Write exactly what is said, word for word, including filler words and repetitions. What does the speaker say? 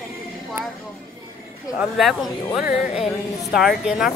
I'll be back when we order and start getting our.